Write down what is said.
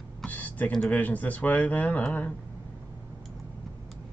Sticking divisions this way then, all right.